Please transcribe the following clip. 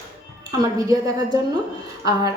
আমার ভিডিও দেখার জন্য। আর।